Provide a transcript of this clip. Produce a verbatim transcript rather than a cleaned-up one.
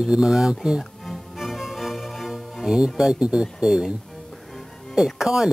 Them around here. The inspiration for the ceiling, it's kind